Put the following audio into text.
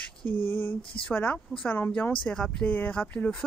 Qui soit là pour faire l'ambiance et rappeler le feu.